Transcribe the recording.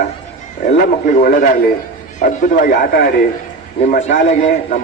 ಎಲ್ಲ ಮಕ್ಕಳಿಗೂ ಒಳ್ಳೇದಾಗಲಿ. ಅದ್ಭುತವಾಗಿ ಆಟ ಆಡಿ ನಿಮ್ಮ ಶಾಲೆಗೆ ನಮ್ಮ.